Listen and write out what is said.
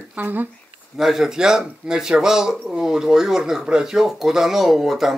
Угу. Значит, я ночевал у двоюродных братьев Куданового там.